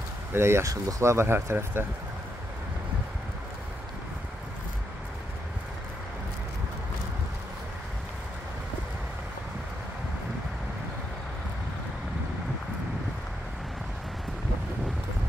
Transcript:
Belə yaşıllıqlar var hər tərəfdə.